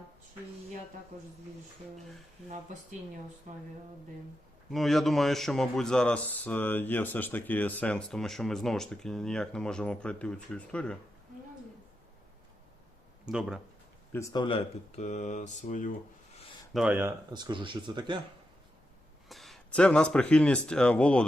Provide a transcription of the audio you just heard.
Чи я також збільшую на постійній основі один? Ну, я думаю, що, мабуть, зараз є все ж таки сенс, тому що ми знову ж таки ніяк не можемо пройти цю історію. Ну, Добре. Підставляй під свою. Давай я скажу, що це таке. Це в нас прихильність володаря.